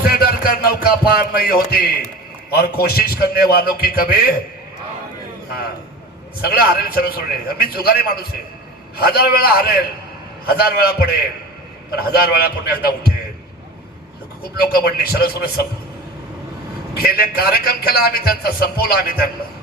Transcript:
से डरकर नौका पार नहीं होती और कोशिश करने वालों की कभी. हा, सगळं हरेल शरद सोनवणे. मी जुगारी माणूस आहे. हजार वेळा हरेल, हजार वेळा पडेल, पण हजार वेळा पुन्हा एकदा उठेल. खूप लोक म्हणली, शरद सोनवणे संपले. केले कार्यक्रम केला आम्ही त्यांचा, संपवला आम्ही त्यांना.